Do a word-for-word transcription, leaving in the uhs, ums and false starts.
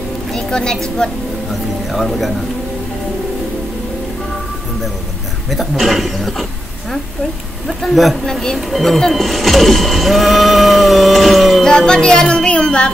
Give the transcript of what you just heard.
Ikaw next bot. Ah, sige. Ako mag-ano. Saan tayo pupunta? May takbo ba dito na? Ha? Uy, ba't ang Ba? Lag ng game? No. Ba't ang... No! Dapat yan ang yung back.